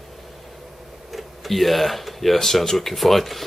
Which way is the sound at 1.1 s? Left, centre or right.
Centre.